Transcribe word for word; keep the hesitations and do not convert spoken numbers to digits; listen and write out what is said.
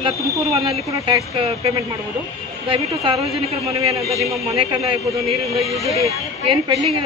ಇಲ್ಲ ತುಮಕೂರು ಒನ್ನಲ್ಲಿ ಕೂಡ ಟ್ಯಾಕ್ಸ್ ಪೇಮೆಂಟ್ ಮಾಡ್ಬೋದು. ದಯವಿಟ್ಟು ಸಾರ್ವಜನಿಕರ ಮನವಿ ಏನಂದರೆ, ನಿಮ್ಮ ಮನೆ ಕಂದಾಯ ಇರ್ಬೋದು, ನೀರಿಂದ U G D ಏನು ಪೆಂಡಿಂಗ್.